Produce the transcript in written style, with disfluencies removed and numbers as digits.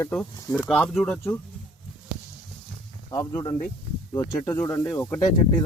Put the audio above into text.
చెట్టు మీరు కాపు చూడొచ్చు, కాపు చూడండి, ఇగో చెట్టు చూడండి, ఒకటే చెట్టు.